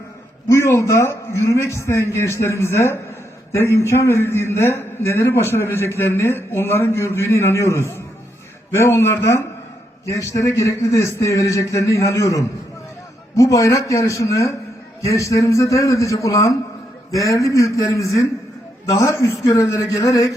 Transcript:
Bu yolda yürümek isteyen gençlerimize de imkan verildiğinde neleri başarabileceklerini onların gördüğüne inanıyoruz. Ve onlardan gençlere gerekli desteği vereceklerine inanıyorum. Bu bayrak yarışını gençlerimize devredecek olan değerli büyüklerimizin daha üst görevlere gelerek